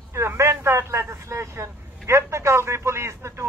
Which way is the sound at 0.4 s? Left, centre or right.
Right.